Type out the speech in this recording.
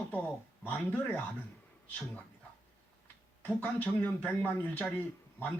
또 만들어야 하는 선거입니다. 북한 청년 100만 일자리.